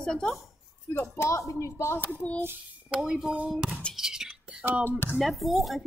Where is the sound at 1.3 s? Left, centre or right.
Left.